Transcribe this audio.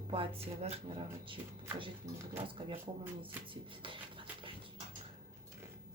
Окупація Верхній Рогачів. Покажіть мені, будь ласка, в якому місяці? 23 рік.